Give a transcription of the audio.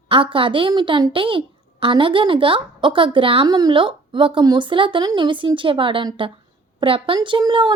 ఆ కథ ఏమిటంటే, అనగనగా ఒక గ్రామంలో ఒక ముసలతను నివసించేవాడంట. ప్రపంచంలో.